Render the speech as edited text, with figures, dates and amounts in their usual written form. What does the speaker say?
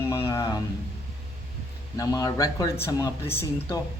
Mga record sa mga presinto.